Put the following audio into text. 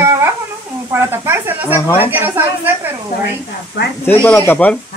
Abajo, ¿no? Como para taparse, no sé cómo quiero saber usted, pero ahí. Sí, es para tapar.